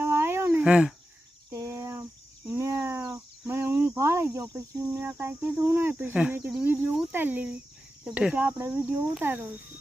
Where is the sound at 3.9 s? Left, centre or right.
Right.